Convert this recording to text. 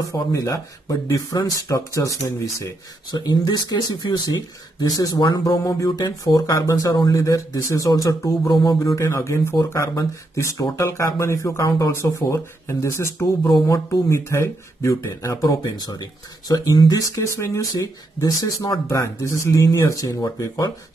Formula, but different structures when we say. So in this case, if you see, this is 1 bromobutane, 4 carbons are only there. This is also 2 bromobutane, again 4 carbon. This total carbon, if you count, also 4, and this is 2 bromo 2 methyl butane, propane, sorry. So in this case, when you see, this is not branch, this is linear chain, what we call.